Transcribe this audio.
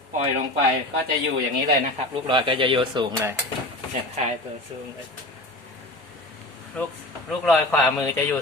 ปล่อยลงไปก็จะอยู่อย่างนี้เลยนะครับ ลูกลอยก็จะอยู่สูงเลย เนี่ยคลายตัวสูงเลย ลูกลอยขวามือจะอยู่